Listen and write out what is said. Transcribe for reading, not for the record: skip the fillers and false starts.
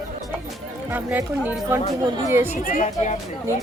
আমরা এখন নীলকণ্ঠ মন্দিরে এসেছি।